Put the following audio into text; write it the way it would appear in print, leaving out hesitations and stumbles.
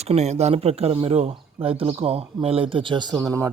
దాని ప్రకారం మీరు రైతులకు మేలైతే చేస్తుందన్నమాట.